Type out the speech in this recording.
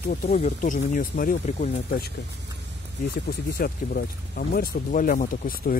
Вот Ровер тоже на нее смотрел, прикольная тачка. Если после десятки брать. А Мерс вот 2 ляма такой стоит.